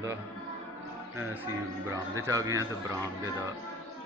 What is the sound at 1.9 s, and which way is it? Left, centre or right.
Speech, centre.